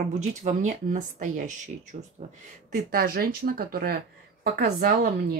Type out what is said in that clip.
Пробудить во мне настоящие чувства. Ты та женщина, которая показала мне,